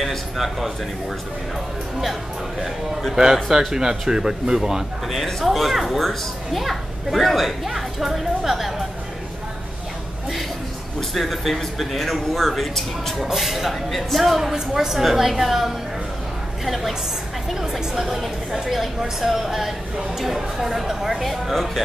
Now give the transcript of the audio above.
Bananas have not caused any wars that we know of. No. Okay. Good point. That's actually not true, but move on. Bananas have caused wars? Yeah. Really? Yeah, I totally know about that one. Yeah. Was there the famous banana war of 1812 that I missed? No, it was more so like, kind of like, I think it was like smuggling into the country, like more so dude cornered the market. Okay.